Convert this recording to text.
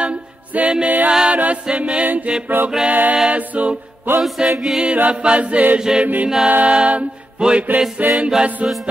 Semearam a semente progresso, conseguiram a fazer germinar. Foi crescendo assustador.